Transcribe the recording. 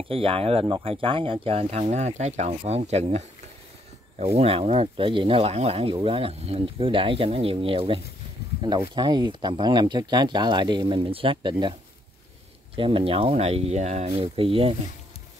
Cái dài nó lên một hai trái ở trên thân nó trái tròn cũng không chừng. Đủ nào nó để gì nó lãng lãng vụ đó nè, mình cứ để cho nó nhiều nhiều đi, nó đầu trái tầm khoảng 5-6 trái trả lại đi mình xác định được. Chứ mình nhỏ này nhiều khi á,